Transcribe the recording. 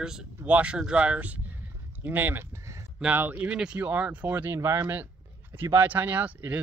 Washer and dryers, you name it. Now, even if you aren't for the environment, if you buy a tiny house, it is